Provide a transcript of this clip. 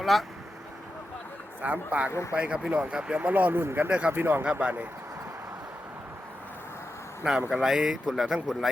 ละ สามปากลงไปครับพี่น้องครับเดี๋ยวมารอรุ่นกันเด้อครับพี่น้องครับบาดนี้ น้ำก็ไหลผุนละทั้งผุนไหล